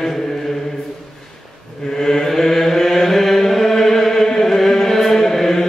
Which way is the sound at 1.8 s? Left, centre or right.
Centre.